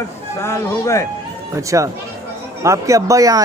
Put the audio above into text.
साल हो गए। अच्छा, आपके अब्बा यहाँ।